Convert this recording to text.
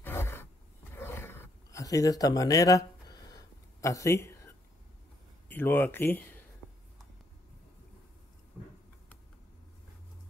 Así de esta manera, así, y luego aquí.